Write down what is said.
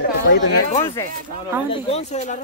En el Gonce. ¿A dónde?